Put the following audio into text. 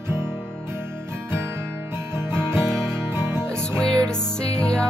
It's weird to see.